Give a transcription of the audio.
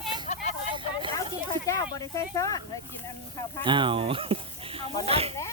เอากินข้าวเจ้าบ่ได้ใส่ซอสเลยกินอันข้าวผัด อ้าว เอาหมดแล้ว